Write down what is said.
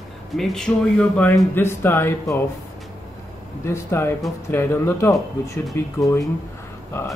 Make sure you're buying this type of thread on the top, which should be going.